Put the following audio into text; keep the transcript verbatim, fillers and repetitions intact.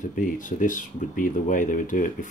to be. So this would be the way they would do it.